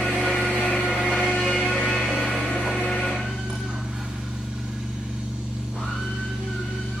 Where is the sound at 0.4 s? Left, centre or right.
Centre.